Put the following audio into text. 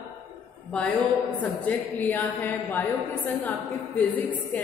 bio subject लिया है, bio के संग आपके फिजिक्स,